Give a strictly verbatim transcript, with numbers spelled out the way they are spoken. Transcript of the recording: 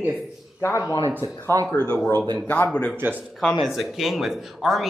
If God wanted to conquer the world, then God would have just come as a king with armies.